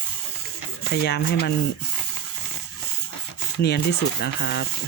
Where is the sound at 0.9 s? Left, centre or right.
Centre.